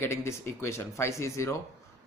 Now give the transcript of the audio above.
Getting this equation 5C0.